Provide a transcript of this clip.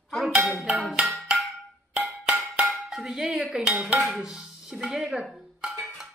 ꯊꯣꯛꯂꯛꯇ꯭ꯔꯤꯁꯦ ꯁꯤꯗ ꯌꯩꯔꯒ ꯀꯩꯅꯣ ꯊꯣꯛꯂꯛꯇ꯭ꯔꯤꯁꯦ? ꯁꯤꯗ ꯌꯩꯔꯒ꯫